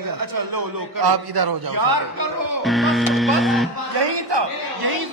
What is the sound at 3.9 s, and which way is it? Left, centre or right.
A man's voice, right.